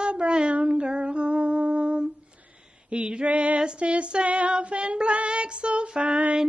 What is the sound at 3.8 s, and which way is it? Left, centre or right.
Child singing, right.